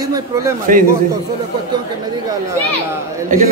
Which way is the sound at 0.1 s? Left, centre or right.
Centre.